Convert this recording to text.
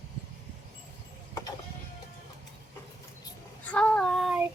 Hi.